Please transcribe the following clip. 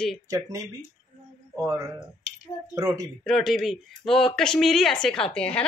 चटनी भी और रोटी भी। रोटी भी। वो कश्मीरी ऐसे खाते हैं, है ना?